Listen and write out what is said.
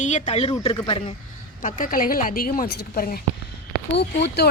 தளிர் விட்டுருக்கு பாருங்கள். பக்க கிளைகள் அதிகமாக வச்சுருக்கு பாருங்கள். பூ பூத்த.